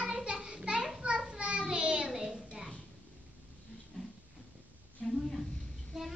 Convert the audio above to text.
Та й посварилися. Це моя.